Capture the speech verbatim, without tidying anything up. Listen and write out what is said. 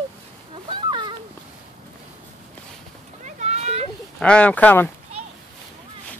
Come on. All right, I'm coming.